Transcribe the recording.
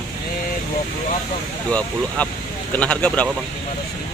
Ini 20 up, Bang. 20 up. Kena harga berapa, Bang? 500.000.